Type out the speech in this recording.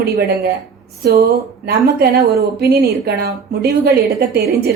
முடிவெடுங்க. ஸோ நமக்கென ஒரு ஒப்பீனியன் இருக்கணும், முடிவுகள் எடுக்க தெரிஞ்சிருக்கணும்.